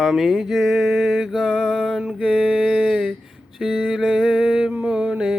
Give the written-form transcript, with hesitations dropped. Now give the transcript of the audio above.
আমি যে গান গেয়েছিলেম মনে।